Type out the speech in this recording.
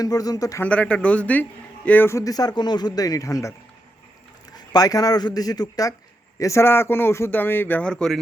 পর্যন্ত ঠান্ডার একটা ডোজ দিই। এই ওষুধ দিছি, আর কোনো ওষুধ দেয়নি ঠান্ডার। পায়খানার ওষুধ দিছি টুকটাক, এছাড়া কোনো ওষুধ আমি ব্যবহার করিনি।